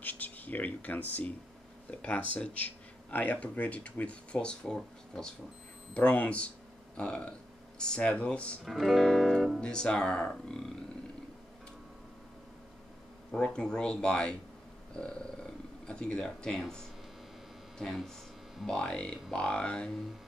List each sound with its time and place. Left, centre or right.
0.0 s speech: left; by 5.3 s centre
5.9 s speech: left
8.6 s speech: centre
9.6 s speech: left
13.4 s speech: left
18.7 s speech: left